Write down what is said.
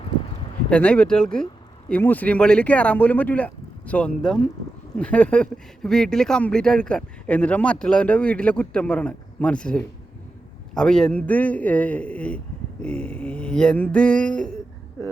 എന്നാൽ ഇവറ്റകൾക്ക് ഈ മുസ്ലിം പള്ളിയിൽ കയറാൻ പോലും പറ്റില്ല. സ്വന്തം വീട്ടിൽ കംപ്ലീറ്റ് അഴുക്കാൻ, എന്നിട്ട് മറ്റുള്ളവന്റെ വീട്ടിലെ കുറ്റം പറയണത്. മനസ്സിലായോ? അപ്പോൾ എന്ത് എന്ത്?